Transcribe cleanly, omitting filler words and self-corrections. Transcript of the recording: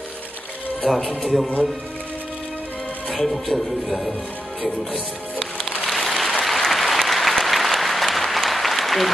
나 김태형은 탈북자들을 위하여 개국했습니다.